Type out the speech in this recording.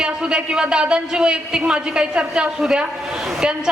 असू द्या किंवा दादांची वैयक्तिक माझी काही चर्चा असू द्या, त्यांच्या.